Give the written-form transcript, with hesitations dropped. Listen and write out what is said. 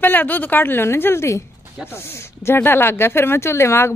पहले दूध काढ़ लो ना जल्दी। क्या था? जाडा लग गया, फिर मैं चूल्हे में आग।